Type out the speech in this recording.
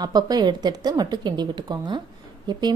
அப்பப்போ எடுத்து எடுத்து மட்டும் கிண்டி விட்டுக்கோங்க. எப்பயுமே.